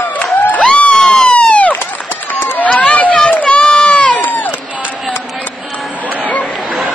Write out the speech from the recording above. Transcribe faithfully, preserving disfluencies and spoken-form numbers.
Woo! All right, Justin!